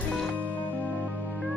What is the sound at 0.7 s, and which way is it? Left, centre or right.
Music, left.